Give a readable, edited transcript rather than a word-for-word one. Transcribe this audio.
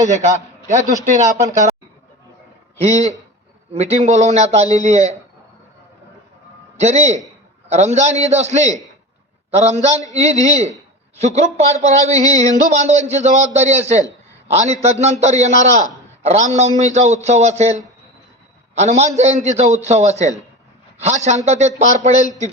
पाहिजे का, त्या दृष्टीने आपण करा. ही मीटिंग बोलवण्यात आलेली आहे. जरी रमजान ईद असली तर रमजान ईद ही सुखरूप पार पडावी ही हिंदू बांधवांची जबाबदारी असेल आणि तदनंतर येणारा रामनवमीचा उत्सव असेल, हनुमान जयंतीचा उत्सव असेल, हा शांततेत पार पडेल.